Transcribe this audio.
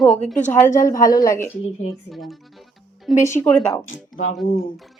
হোক, একটু ঝাল ঝাল ভালো লাগে। চিলি ফ্লেক্স দিলাম। বেশি করে দাও। বাবু।